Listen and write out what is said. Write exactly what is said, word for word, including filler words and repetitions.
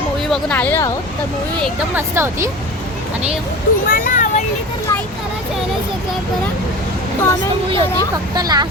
Movie बघून आलेलो आहोत, तर मूवी एकदम मस्त होती आणि तुम्हाला आवडली तर लाईक करा, चॅनल सबस्क्राईब करा, मस्त मूवी होती. फक्त लास्ट.